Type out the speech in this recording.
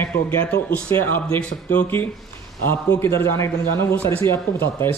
हो गया, तो उससे आप देख सकते हो कि आपको किधर जाना है किधर जाना है, वो सारी चीज़ आपको बताता है।